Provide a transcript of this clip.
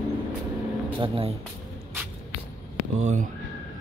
ด้านใน โอ้ย